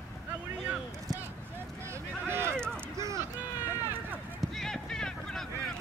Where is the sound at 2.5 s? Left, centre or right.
Centre.